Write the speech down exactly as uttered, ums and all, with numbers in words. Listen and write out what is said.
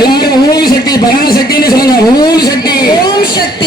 எல்லாரும் ஓம் சக்தி பராசக்தின்னு சொல்லுங்க. ஓம் சக்தி. ஓம் சக்தி.